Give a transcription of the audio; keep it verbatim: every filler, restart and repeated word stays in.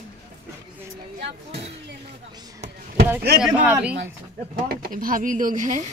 लड़की का भाभी, भाभी लोग हैं।